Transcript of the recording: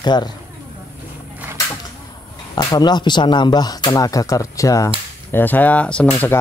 Alhamdulillah bisa nambah tenaga kerja. Ya, saya senang sekali.